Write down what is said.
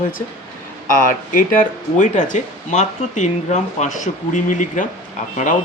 হয়েছে। আর এটার ওয়েট আছে মাত্র 3 গ্রাম 520 মিলিগ্রাম। আপনারাও।